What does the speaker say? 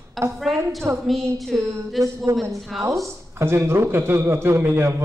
A friend took me to this woman's house. Один друг отвел меня.